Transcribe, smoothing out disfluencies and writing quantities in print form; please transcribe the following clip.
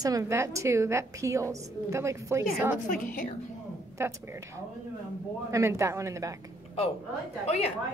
Some of that too. That peels. That like flakes off. Yeah, it looks like hair. That's weird. I meant that one in the back. Oh. Oh yeah.